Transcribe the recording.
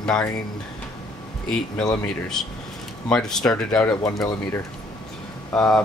8 millimeters. Might have started out at 1 millimeter.